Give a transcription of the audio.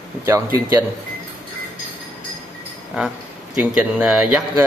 Chọn chương trình. Đó, chương trình dắt.